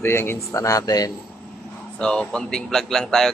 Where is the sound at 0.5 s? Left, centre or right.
Left.